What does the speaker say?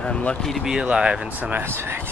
I'm lucky to be alive in some aspects.